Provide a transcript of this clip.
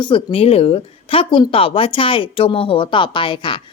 สึกนี้หรือ ถ้าคุณตอบว่าใช่จงโมโหต่อไปค่ะ